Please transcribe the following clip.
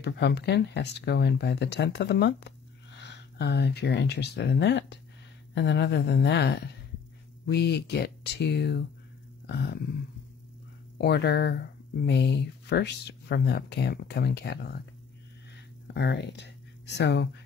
Pumpkin has to go in by the 10th of the month, if you're interested in that. And then other than that, we get to order May 1st from the upcoming catalog. All right, so